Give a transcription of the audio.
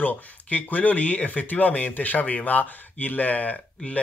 Che quello lì effettivamente aveva il